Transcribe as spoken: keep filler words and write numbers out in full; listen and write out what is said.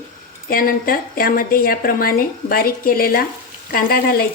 त्यानंतर त्यामध्ये याप्रमाणे बारीक केलेला कांदा घालायचा.